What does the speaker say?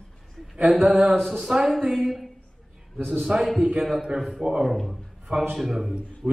And the society cannot perform functionally.